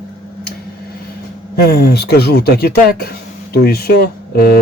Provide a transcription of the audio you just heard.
Скажу так і так, то і сьо.